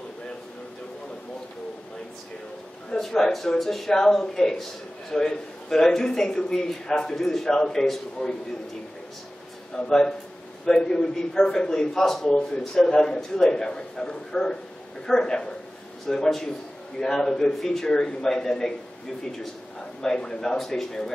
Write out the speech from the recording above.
Random. There were like multiple length scales. That's right. So it's a shallow case. But I do think that we have to do the shallow case before we can do the deep case. But it would be perfectly possible to, instead of having a two-layer network, have a recurrent network. So that once you have a good feature, you might then make new features, you might in a non-stationary way.